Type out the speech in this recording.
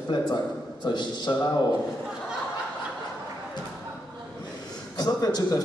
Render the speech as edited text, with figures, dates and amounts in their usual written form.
W plecach coś strzelało. Kto wie, czy te